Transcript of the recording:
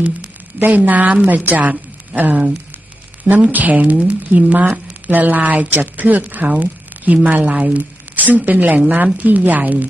ได้น้ำมาจาก น้ำแข็งหิมะละลายจากเทือกเขาหิมาลัย ซึ่งเป็นแหล่งน้ำที่ใหญ่